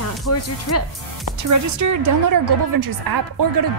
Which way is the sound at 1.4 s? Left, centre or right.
Right.